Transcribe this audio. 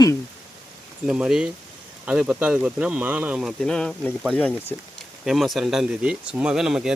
இந்த மாதிரி அது பத்தாவதுக்கு பார்த்தீங்கன்னா மானா பார்த்தீங்கன்னா இன்றைக்கி பழி வாங்கிருச்சு. மே மாதம் 2ஆம் தேதி. சும்மாவே நமக்கு.